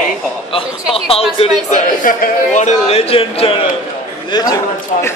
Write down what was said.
So check your How good is that? What a legend, Jono. Legend.